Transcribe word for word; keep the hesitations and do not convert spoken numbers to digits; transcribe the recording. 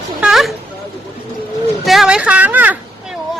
ฮะ เจ๊เอาไว้ค้างอ่ะ ไม่รู้